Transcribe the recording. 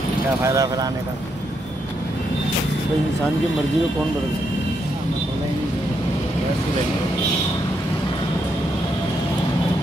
क्या फ़ायदा फिर आने का। भाई इंसान की मर्जी को कौन बदल सकता है। हाँ, मैं बोला ही नहीं, ऐसे लेंगे।